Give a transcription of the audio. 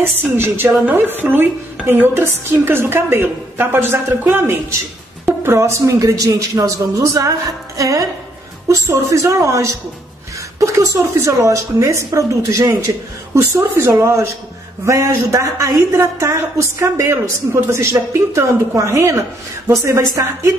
Sim, gente, ela não influi em outras químicas do cabelo, tá? Pode usar tranquilamente. O próximo ingrediente que nós vamos usar é o soro fisiológico. Porque o soro fisiológico nesse produto, gente, o soro fisiológico vai ajudar a hidratar os cabelos. Enquanto você estiver pintando com a henna, você vai estar